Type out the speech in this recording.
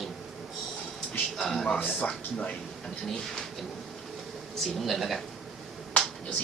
อิชิมาซากิไน อันนี้เป็นสีน้ำเงินแล้วกัน เดี๋ยวสี